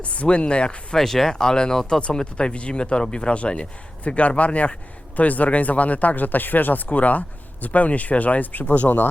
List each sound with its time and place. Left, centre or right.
0.0 s speech: left
0.9 s speech: centre; by 9.0 s left